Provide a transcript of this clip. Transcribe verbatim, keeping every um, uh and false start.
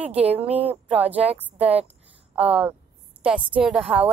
Gave me projects that uh, tested how.